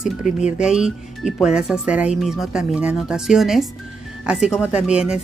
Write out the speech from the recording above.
Imprimir de ahí y puedas hacer ahí mismo también anotaciones, así como también.